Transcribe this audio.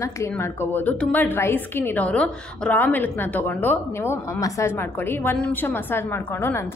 Clean ಮಾಡ್ಕೋಬೋದು. ತುಂಬ dry skin ಇರೋರು ರಾ ಮಿಲ್ಕ್ನ ತೊಗೊಂಡು ನೀವು ಮಸಾಜ್ ಮಾಡ್ಕೊಳ್ಳಿ. 1 ನಿಮಿಷ ಮಸಾಜ್ ಮಾಡಿಕೊಂಡು ನಂತರ.